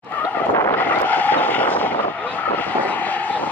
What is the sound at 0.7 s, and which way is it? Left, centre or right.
Vehicle, left.